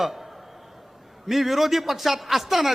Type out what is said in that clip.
मी विरोधी पक्षात असताना.